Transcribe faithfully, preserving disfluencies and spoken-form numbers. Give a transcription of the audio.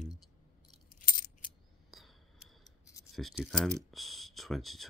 fifty pence, twenty-two.